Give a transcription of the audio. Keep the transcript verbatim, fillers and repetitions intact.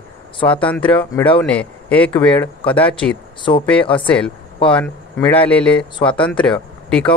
स्वातंत्र्य मिळवणे एक वेळ कदाचित सोपे असेल, पण मिळालेले स्वातंत्र्य टिकव.